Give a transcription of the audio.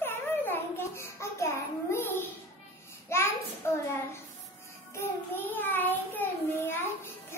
Academy. Rhymes oral. गर्मी आई, गर्मी आई।